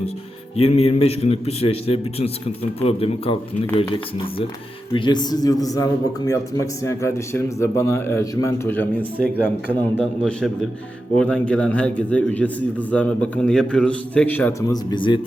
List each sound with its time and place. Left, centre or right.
0.6 s a man's voice: left; by 9.2 s centre
10.2 s a man's voice: centre